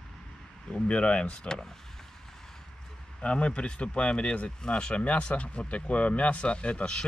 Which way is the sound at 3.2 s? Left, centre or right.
Left.